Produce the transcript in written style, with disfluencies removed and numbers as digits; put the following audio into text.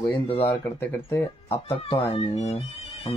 इंतज़ार करते करते अब तक तो आए नहीं है।